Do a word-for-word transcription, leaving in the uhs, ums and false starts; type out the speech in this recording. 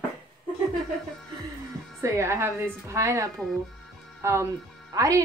So yeah, I have this pineapple. Um, I didn't.